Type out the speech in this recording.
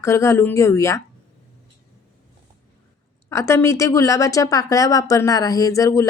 साखर घालून घेऊया. आता मी ते गुलाबाच्या पाकळ्या वापरणार आहे. जर